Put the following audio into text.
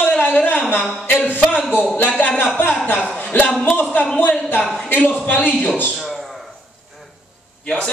De la grama, el fango, las garrapatas, las moscas muertas y los palillos. Ya.